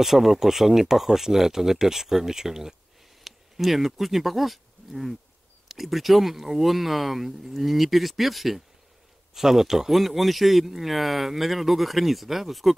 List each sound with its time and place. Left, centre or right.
0.0 s speech: centre